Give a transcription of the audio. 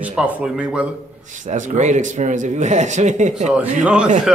Spar Floyd Mayweather. That's great experience if you ask me. So, you know,